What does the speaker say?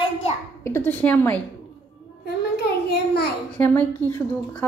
এটা তো শ্যামাই। শ্যামাই কি শুধু?